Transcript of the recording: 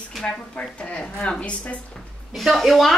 Que vai pro portão. É. Não, isso tá escrito. Então, eu